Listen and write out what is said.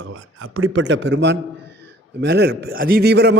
பகவான். அப்படிப்பட்ட பெருமான் மேலே அதிதீவிரமாக.